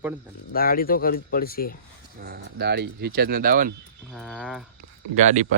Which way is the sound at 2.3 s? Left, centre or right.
Right.